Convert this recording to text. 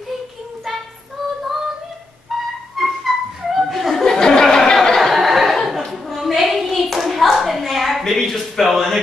Taking Zach so long. Well, maybe he needs some help in there. Maybe he just fell in.